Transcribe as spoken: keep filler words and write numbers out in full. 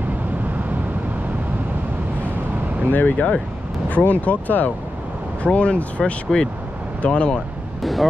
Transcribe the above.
And there we go. Prawn cocktail. Prawn and fresh squid. Dynamite. All